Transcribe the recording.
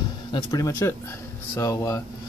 That's pretty much it. So.